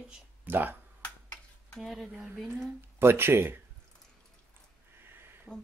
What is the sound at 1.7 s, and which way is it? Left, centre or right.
Speech, centre.